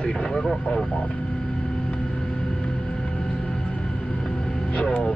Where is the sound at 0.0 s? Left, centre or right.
Centre.